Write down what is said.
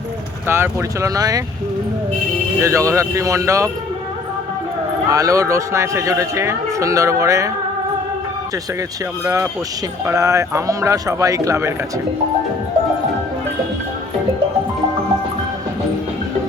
তার পরিচালনায় যে জগদ্ধাত্রী মণ্ডপ আলোর রোশনায় সেজে উঠেছে সুন্দর করে। এসে গেছি আমরা পশ্চিম পাড়ায় আমরা সবাই ক্লাবের কাছে।